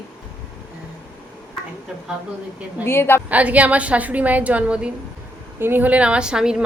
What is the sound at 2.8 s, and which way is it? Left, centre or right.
Speech, left.